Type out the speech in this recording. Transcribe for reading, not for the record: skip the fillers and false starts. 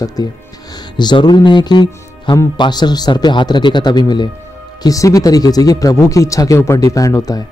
सकती है। ज़रूरी नहीं है कि हम पास्टर सर पे हाथ रखेगा तभी मिले, किसी भी तरीके से ये प्रभु की इच्छा के ऊपर डिपेंड होता है।